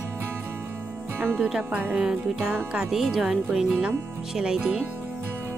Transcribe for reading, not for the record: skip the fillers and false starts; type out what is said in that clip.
আমি দুইটা কাঁধেই জয়েন করে নিলাম সেলাই দিয়ে।